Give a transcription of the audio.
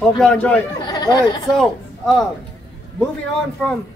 Hope y'all enjoy it. All right, so moving on from